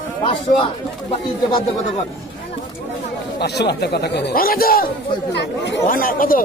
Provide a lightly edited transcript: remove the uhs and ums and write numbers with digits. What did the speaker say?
500 বাদ কথা কর। 500 বাদ কথা কর। কত? কত?